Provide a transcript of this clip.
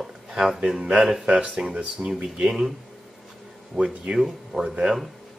Have been manifesting this new beginning with you or them.